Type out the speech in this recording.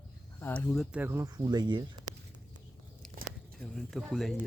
আর হুলের তো এখনো ফুল আইয়ের, এখন তো ফুল আইয়ের।